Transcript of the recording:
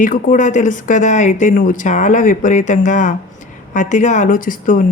నీకు కూడా తెలుసు కదా. అయితే నువ్వు చాలా విపరీతంగా అతిగా ఆలోచిస్తూ.